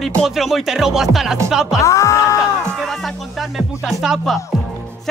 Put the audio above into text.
Hipódromo y te robo hasta las zapas. Rata, ¿qué vas a contarme, puta zapa?